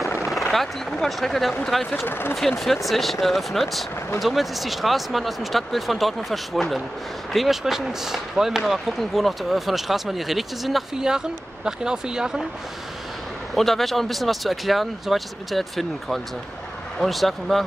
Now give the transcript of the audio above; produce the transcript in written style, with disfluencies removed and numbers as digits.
Da hat die U-Bahn-Strecke der U43 und U44 eröffnet und somit ist die Straßenbahn aus dem Stadtbild von Dortmund verschwunden. Dementsprechend wollen wir noch mal gucken, wo noch von der Straßenbahn die Relikte sind nach 4 Jahren, nach genau 4 Jahren. Und da werde ich auch ein bisschen was zu erklären, soweit ich das im Internet finden konnte. Und ich sag mal,